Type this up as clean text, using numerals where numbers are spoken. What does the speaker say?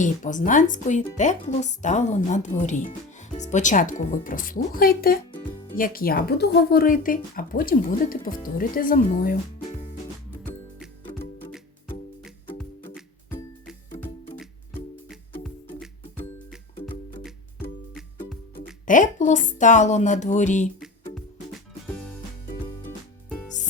Познанської «Тепло стало на дворі». Спочатку ви прослухайте, як я буду говорити, а потім будете повторювати за мною. Тепло стало на дворі.